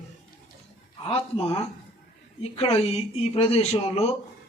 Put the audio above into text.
ఆత్మ ఇక్కడ ఈ ప్రదేశంలో.